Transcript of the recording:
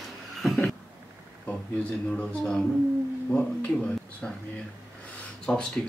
हो, यो चाहिँ नुडल्स छ हाम्रो। वा के भयो? सो हामी चपस्टिक।